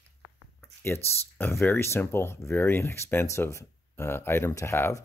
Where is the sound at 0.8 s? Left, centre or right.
Left.